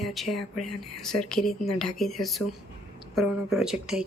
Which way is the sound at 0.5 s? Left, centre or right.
Left.